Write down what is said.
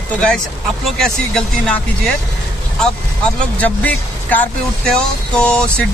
तो गाइस आप लोग ऐसी गलती ना कीजिए। आप लोग जब भी कार पे उठते हो तो सीट।